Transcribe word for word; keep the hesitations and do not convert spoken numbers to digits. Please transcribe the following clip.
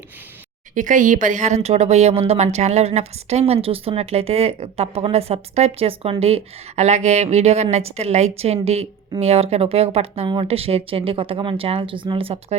ఇక ఈ పరిహారం చూడబోయే ముందు మన ఛానల్ ఎవరైనా ఫస్ట్ టైం కానీ చూస్తున్నట్లయితే తప్పకుండా సబ్స్క్రైబ్ చేసుకోండి. అలాగే వీడియో కానీ నచ్చితే లైక్ చేయండి. మీ ఎవరికైనా ఉపయోగపడుతుంది అనుకుంటే షేర్ చేయండి. కొత్తగా మన ఛానల్ చూసిన వాళ్ళు సబ్స్క్రైబ్.